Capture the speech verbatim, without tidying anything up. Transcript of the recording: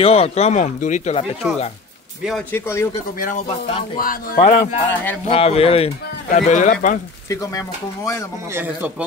Yo, ¿cómo? Durito la pechuga. Viejo chico dijo que comiéramos bastante. Para. Para hacer músculo. A ver, a ver la panza. Si comemos como él, vamos a poner.